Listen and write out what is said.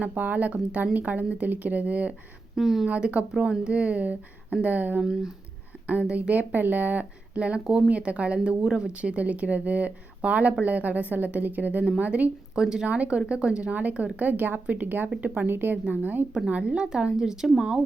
பாலை கொஞ்சம் தண்ணி கலந்து தெளிக்கிறது. அதுக்கப்புறம் வந்து அந்த அந்த வேப்பிலை இல்லைன்னா கோமியத்தை கலந்து ஊற வச்சு தெளிக்கிறது, வாழைப்பழ கரைசலை தெளிக்கிறது, இந்த மாதிரி கொஞ்ச நாளைக்கு ஒருக்க கொஞ்ச நாளைக்கு ஒருக்க கேப் விட்டு கேப் விட்டு பண்ணிகிட்டே இருந்தாங்க. இப்போ நல்லா தழைஞ்சிருச்சு. மாவு.